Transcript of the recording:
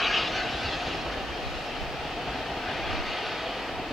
(no speech)